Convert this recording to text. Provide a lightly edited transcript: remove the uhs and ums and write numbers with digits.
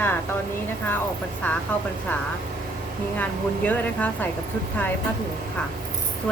ตอนนี้นะคะออกพรรษาเข้าพรรษา มีงานบุญเยอะนะคะ ใส่กับชุดไทยผ้าถุงค่ะ